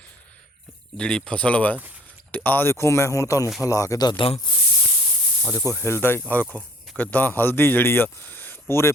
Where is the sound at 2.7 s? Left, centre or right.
Left.